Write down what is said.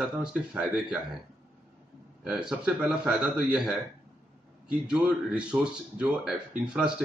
चाहता हूँ इसके फायदे क्या हैं। सबसे पहला फायदा तो यह है कि जो रिसोर्स, जो इंफ्रास्ट्रक्चर।